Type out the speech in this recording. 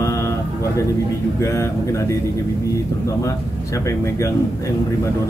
Keluarganya Bibi juga, mungkin adik-adiknya Bibi, terutama siapa yang megang, yang menerima donasi.